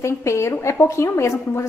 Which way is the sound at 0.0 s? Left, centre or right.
Left.